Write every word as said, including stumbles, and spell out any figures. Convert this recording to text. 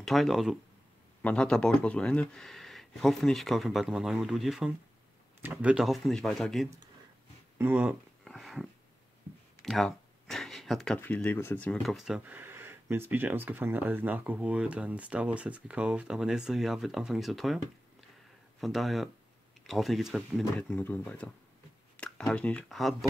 Teile, also man hat da Bauspaß ohne Ende. Ich hoffe nicht, ich kaufe mir bald nochmal neue Module hiervon. Wird da hoffentlich weitergehen. Nur, ja, ich hatte gerade viele Lego-Sets im Kopf da. Mit Speed Jam gefangen, alles nachgeholt, dann Star Wars Sets gekauft, aber nächstes Jahr wird Anfang nicht so teuer. Von daher, hoffentlich geht's mit den Manhattan-Modulen weiter. Habe ich nicht hart Bock.